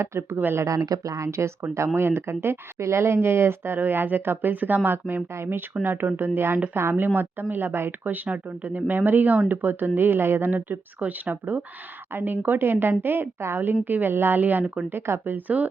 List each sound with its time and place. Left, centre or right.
0.0 s speech: right
0.6 s a woman's voice: right